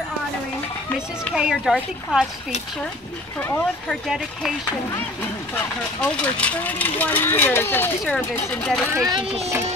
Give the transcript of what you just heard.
Honoring Mrs. K or Dorothy Klotzsprecher for all of her dedication for her over 31 years of service and dedication to